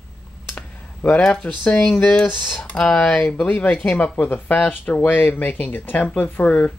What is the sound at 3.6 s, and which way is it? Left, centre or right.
Speech, left.